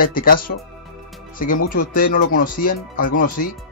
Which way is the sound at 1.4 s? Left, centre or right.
Left.